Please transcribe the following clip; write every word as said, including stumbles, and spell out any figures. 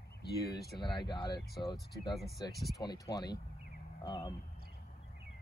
used, and then I got it. So it's two thousand six, it's twenty twenty. Um,